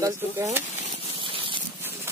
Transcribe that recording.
चल चुके हैं।